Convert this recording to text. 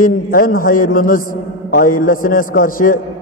En hayırlınız ailesine karşı.